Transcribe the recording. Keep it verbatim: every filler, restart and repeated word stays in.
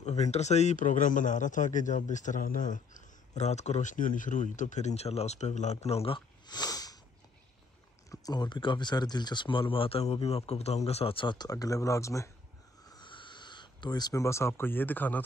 Winter से ही programme बना रहा था कि जब इस तरह ना रात को रोशनी होनी शुरू हुई तो फिर इंशाल्लाह उस पर व्लॉग बनाऊंगा। और भी काफ़ी सारे दिलचस्प मालूमात हैं, वो भी मैं आपको बताऊंगा साथ साथ अगले व्लॉग्स में। तो इसमें बस आपको ये दिखाना।